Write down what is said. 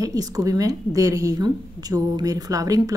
इसको भी मैं दे रही हूँ। जो मेरे फ्लावरिंग।